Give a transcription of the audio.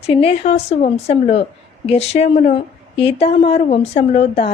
Phinehas వంశంలో గెర్షోమును, ఈతామారు వంశంలో.